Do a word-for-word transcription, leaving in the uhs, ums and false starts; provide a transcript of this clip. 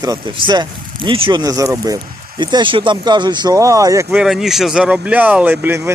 Витрати, все, нічого не заробив. І те, що там кажуть, що а, як ви раніше заробляли, блін, ви.